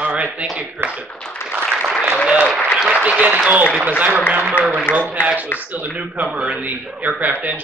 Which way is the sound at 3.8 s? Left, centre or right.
Right.